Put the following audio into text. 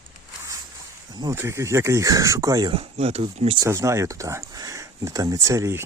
Ну, от як я їх шукаю, ну я тут місця знаю, тут, де там міцелій.